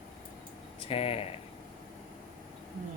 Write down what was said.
แช่